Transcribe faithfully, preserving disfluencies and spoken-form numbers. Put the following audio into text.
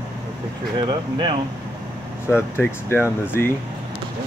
That takes your head up and down. So that takes it down the Z.